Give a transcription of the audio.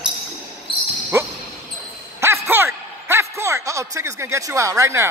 Whoop. Half court! Half court! Uh-oh, Tigger's gonna get you out right now.